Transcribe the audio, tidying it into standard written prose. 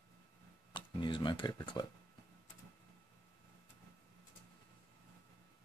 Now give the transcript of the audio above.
and use my paper clip.